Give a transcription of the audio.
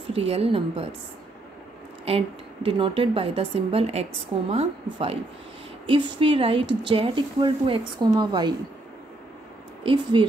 Real numbers and denoted by the symbol x comma y. If we write z equal to x comma y, if we